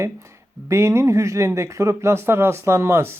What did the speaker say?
B'nin hücrelerinde kloroplasta rastlanmaz.